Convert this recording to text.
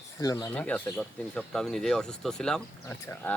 ছিল না, না? ঠিক আছে, গত 3 সপ্তাহ আমি নিজেই অসুস্থ ছিলাম। আচ্ছা।